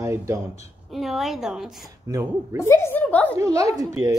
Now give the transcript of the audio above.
I don't. No, I don't. No, really? Você não gosta? You like DPA?